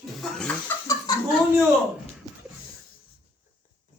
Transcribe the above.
Ne oluyor?